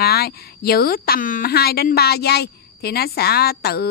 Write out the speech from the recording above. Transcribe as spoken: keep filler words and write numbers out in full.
Đấy, giữ tầm hai đến ba giây thì nó sẽ tự.